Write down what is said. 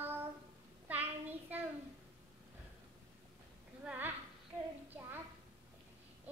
Buy me some Cracker Jack.